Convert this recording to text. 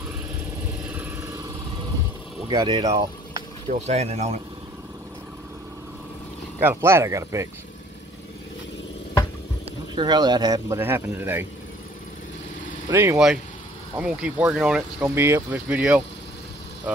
We got it all. Still sanding on it. Got a flat I gotta fix. Not sure how that happened, but it happened today. But anyway, I'm gonna keep working on it. It's gonna be it for this video.